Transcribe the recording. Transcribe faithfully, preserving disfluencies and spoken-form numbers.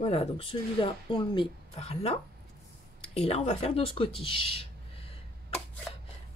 Voilà, donc celui-là, on le met par là. Et là, on va faire nos scottish.